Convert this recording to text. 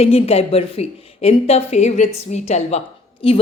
ತೆಂಗಿನಕಾಯಿ ಬರ್ಫಿ ಎಂಥ favourite sweet ಅಲ್ವಾ?